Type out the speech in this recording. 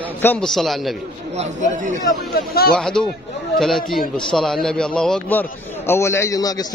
كم بالصلاة على النبي؟ 31 بالصلاة على النبي، الله أكبر. أول عيد ناقص.